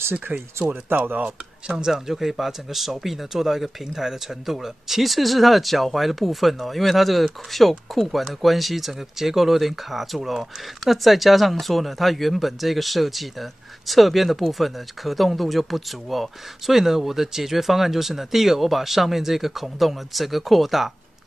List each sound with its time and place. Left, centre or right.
0.3 s speech: right
1.9 s speech: centre